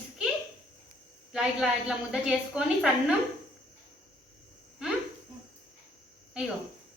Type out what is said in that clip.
ఇట్లా ఇట్లా ఇట్లా ముద్ద చేసుకొని సన్నం. అయ్యో.